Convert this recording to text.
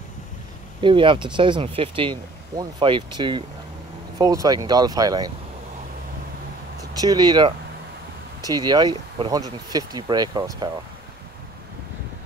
Here we have the 2015 152 Volkswagen Golf Highline. It's a 2 litre TDI with 150 brake horsepower.